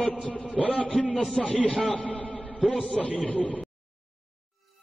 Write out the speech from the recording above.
ولكن الصحيح هو الصحيح.